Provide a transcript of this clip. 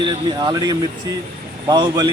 Already మిర్చి, బాహుబలి.